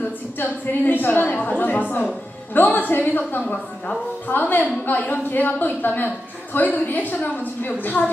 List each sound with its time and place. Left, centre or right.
0.3 s a woman's voice: left